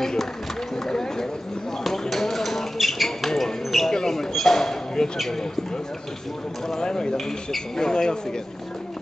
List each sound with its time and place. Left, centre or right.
0.0 s speech: centre
0.8 s run: centre
1.9 s a sound: centre
6.7 s speech: centre